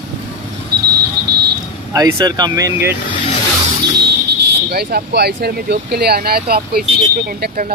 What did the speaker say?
Eicher का main gate. तो guys आपको आइसर में जॉब के लिए आना है तो आपको इसी गेट पे कांटेक्ट करना।